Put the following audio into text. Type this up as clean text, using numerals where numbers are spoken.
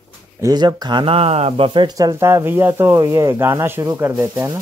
ये जब खाना बफेट चलता है भैया तो ये गाना शुरू कर देते हैं ना।